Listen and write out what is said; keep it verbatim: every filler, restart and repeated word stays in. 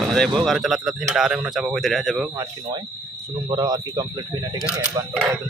ᱡᱟᱭ ᱦᱳᱠ ᱟᱨ ᱪᱟᱞᱟᱜ ᱪᱟᱞᱟᱜ ᱛᱮ ᱰᱟᱦᱟᱨ ᱨᱮ ᱪᱟᱵᱟ ᱦᱩᱭ ᱫᱟᱲᱮᱭᱟᱜᱼᱟ᱾ ᱡᱟᱭ ᱦᱳᱠ ᱟᱨᱠᱤ ᱱᱚᱜᱼᱚᱭ ᱥᱩᱱᱩᱢ ᱵᱷᱚᱨᱟᱣ ᱟᱨᱠᱤ ᱠᱚᱢᱯᱞᱤᱴ ᱦᱩᱭᱱᱟ, ᱴᱷᱤᱠ ᱟᱪᱷᱮ᱾ ᱵᱟᱝ ᱮᱠᱫᱚᱢ।